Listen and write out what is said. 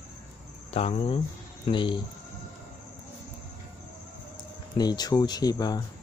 等你。你出去吧。